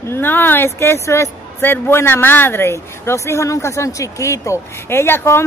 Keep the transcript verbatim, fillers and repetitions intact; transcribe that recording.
No, es que eso es ser buena madre. Los hijos nunca son chiquitos. Ella come.